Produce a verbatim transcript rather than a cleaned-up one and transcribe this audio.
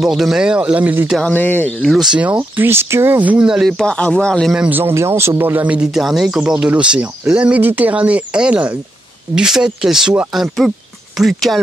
Bord de mer, la Méditerranée, l'océan, puisque vous n'allez pas avoir les mêmes ambiances au bord de la Méditerranée qu'au bord de l'océan. La Méditerranée, elle, du fait qu'elle soit un peu plus calme,